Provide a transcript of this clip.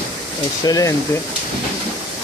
Excelente.